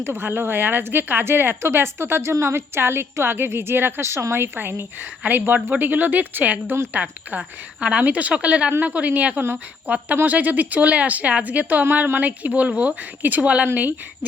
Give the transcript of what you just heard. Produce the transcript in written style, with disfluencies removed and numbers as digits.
কিন্তু ভালো হয়। আর আজকে কাজের এত ব্যস্ততার জন্য আমি চাল একটু আগে ভিজিয়ে রাখার সময় পাইনি। আর এই বটবটিগুলো দেখছো একদম টাটকা। আর আমি তো সকালে রান্না করিনি এখনও। কর্তামশাই যদি চলে আসে আজকে তো আমার মানে কি বলবো, কিছু বলার নেই।